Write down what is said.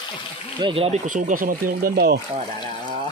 Eh, grabe kusuga sa matinugdan ba oh. Oh, da.